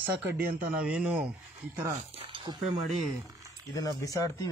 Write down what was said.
ಕಸ ಕಡ್ಡಿ ಅಂತ ನಾವೇನು ಈ ಥರ ಕುಪ್ಪೆ ಮಾಡಿ ಇದನ್ನು ಬಿಸಾಡ್ತೀವಿ.